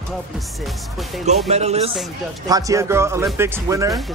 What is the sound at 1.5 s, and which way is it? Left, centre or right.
Speech, right.